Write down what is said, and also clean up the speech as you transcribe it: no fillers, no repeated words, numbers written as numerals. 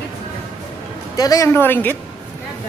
Tiada yang 2 ringgit? Tiada.